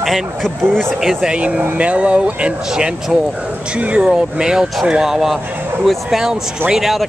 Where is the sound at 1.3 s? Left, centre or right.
Right.